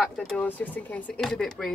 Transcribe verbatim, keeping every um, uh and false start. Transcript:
Back the doors just in case it is a bit breezy.